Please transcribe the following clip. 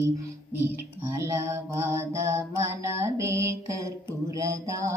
ನಿರ್ಮಲವಾದ ಮನವೇ ಕರ್ಪೂರದ.